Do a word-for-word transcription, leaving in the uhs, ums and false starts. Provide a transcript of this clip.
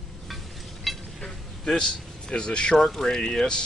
This is a short radius.